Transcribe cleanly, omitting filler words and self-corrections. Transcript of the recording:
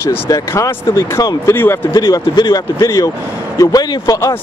That constantly come video after video after video after video. You're waiting for us.